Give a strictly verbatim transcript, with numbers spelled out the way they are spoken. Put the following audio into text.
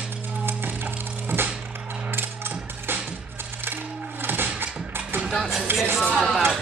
Been dancing since I was about